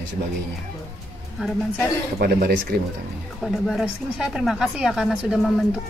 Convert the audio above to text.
Sebagainya. Harapan saya kepada Bareskrim utamanya. Kepada Bareskrim saya terima kasih ya karena sudah membentuk.